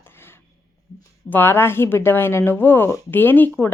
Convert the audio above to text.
వారాహి బిడ్డవైన నువ్వు దేని కూడా.